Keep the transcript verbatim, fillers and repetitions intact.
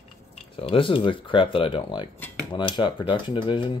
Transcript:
So this is the crap that I don't like. When I shot production division,